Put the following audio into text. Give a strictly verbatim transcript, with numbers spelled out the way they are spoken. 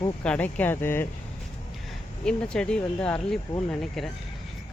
பூ கிடைக்காது. இந்த செடி வந்து அரளிப்பூன்னு நினைக்கிறேன்.